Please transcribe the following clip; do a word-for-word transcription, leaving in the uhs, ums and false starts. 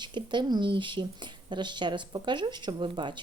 Темніші. Зараз ще раз покажу, щоб ви бачили.